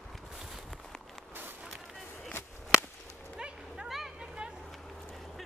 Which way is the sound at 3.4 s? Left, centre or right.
Centre.